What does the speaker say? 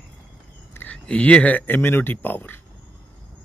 ये है immunity power.